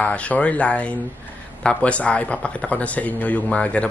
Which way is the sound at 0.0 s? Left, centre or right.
Centre.